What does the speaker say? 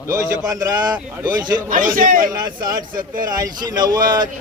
215, 200, 250, 60, 70, 80, 90.